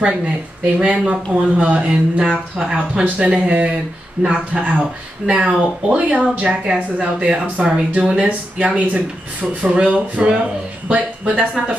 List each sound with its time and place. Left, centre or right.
0.7 s speech: right
8.3 s speech: right